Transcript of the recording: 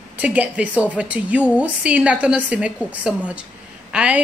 To get this over to you, seeing that unu see mi cook so much. I